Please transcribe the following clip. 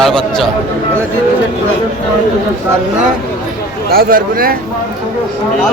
বাচ্চা। তাও পারবো না।